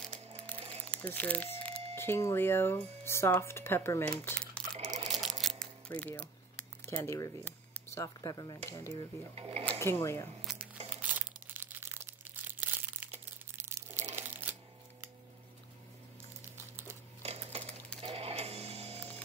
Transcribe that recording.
This is King Leo Soft Peppermint Review. Candy Review. Soft Peppermint Candy Review. King Leo.